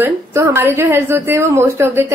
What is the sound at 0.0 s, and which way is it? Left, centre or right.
A woman's voice, right.